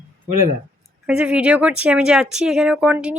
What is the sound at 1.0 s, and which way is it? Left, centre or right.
Speech, centre.